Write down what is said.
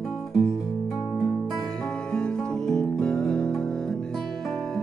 Nel tuo pane.